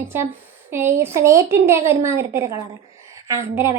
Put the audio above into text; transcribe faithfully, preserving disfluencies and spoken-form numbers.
വെച്ചാൽ ഈ സ്ലേറ്റിന്റെയൊക്കെ ഒരുമാതിരത്തെ ഒരു കളറ്. ആ എന്തിനാ.